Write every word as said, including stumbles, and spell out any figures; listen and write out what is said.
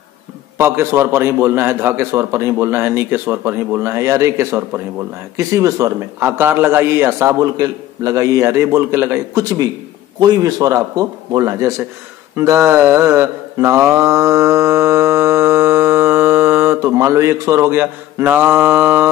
प के स्वर पर ही बोलना है, ध के स्वर पर ही बोलना है, नी के स्वर पर ही बोलना है या रे के स्वर पर ही बोलना है। किसी भी स्वर में आकार लगाइए या सा बोल के लगाइए या रे बोल के लगाइए, कुछ भी कोई भी स्वर आपको बोलना है। जैसे द ना, तो मान लो एक स्वर हो गया ना।